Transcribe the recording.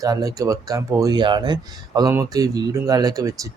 കാര്യങ്ങളൊക്കെ വെക്കാൻ പോവുകയാണ്. അത് നമുക്ക് വീടും കാര്യങ്ങളൊക്കെ വെച്ചിട്ട്.